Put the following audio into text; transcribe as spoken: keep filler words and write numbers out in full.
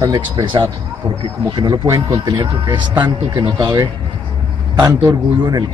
De expresar, porque como que no lo pueden contener, porque es tanto que no cabe tanto orgullo en el.